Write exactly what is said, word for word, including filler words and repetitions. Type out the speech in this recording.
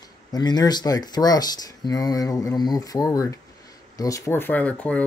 I mean, there's like thrust, you know, it'll, it'll move forward. Those four filar coils.